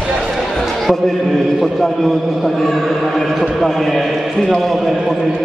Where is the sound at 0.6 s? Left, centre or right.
Centre.